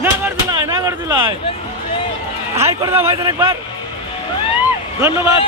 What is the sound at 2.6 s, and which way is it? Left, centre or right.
Speech, centre.